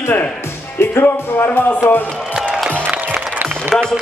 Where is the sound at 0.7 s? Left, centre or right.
Left.